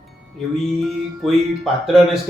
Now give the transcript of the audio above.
એવી કોઈ પાત્ર અને.